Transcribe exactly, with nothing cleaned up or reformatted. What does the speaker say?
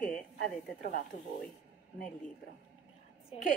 Che avete trovato voi nel libro. Grazie. Che